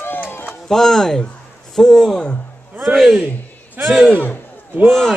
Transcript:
5, 4, 3, 2, 1.